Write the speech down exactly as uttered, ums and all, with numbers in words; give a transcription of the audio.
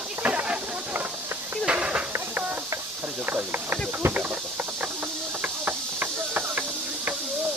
칼이 적다 이거. 안 맞다.